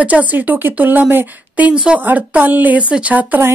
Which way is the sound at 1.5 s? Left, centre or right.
Right.